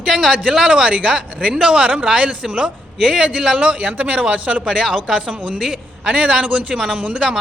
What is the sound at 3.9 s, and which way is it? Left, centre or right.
Speech, right.